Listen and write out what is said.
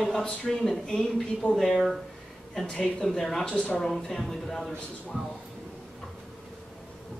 Upstream and aim people there and take them there, not just our own family, but others as well.